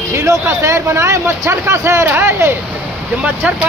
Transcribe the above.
झीलों का शहर बनाए, मच्छर का शहर है ये। जो मच्छर।